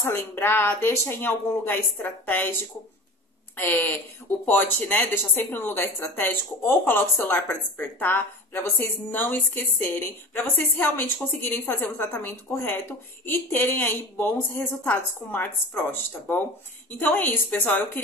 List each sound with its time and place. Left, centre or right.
0.0 s speech: left